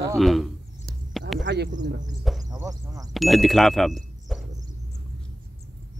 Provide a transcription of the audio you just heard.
اهم حاجة يكون مركز. الله يديك العافية يا عبد.